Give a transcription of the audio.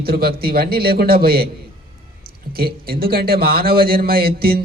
పితృభక్తి ఇవన్నీ లేకుండా పోయాయి. ఎందుకంటే మానవ జన్మ ఎత్తింది.